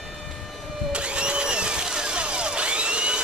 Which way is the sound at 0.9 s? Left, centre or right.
Right.